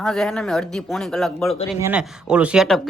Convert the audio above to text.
આજે હે ને મેં અડધી પોણી કલાક બળ કરીને હેને ઓલું સેટઅપ.